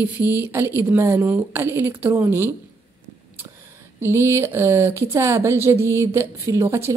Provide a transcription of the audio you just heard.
في الإدمان الإلكتروني لكتاب الجديد في اللغة.